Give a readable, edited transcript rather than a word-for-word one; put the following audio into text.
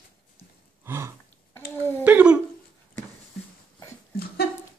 Peekaboo.